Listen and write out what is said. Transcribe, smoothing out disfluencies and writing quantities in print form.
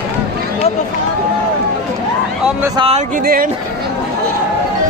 और मिसाल की देन।